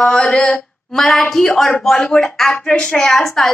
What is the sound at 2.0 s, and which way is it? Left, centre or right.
Speech, centre.